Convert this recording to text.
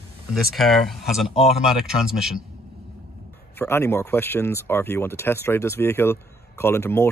And this car has an automatic transmission. For any more questions, or if you want to test drive this vehicle, call into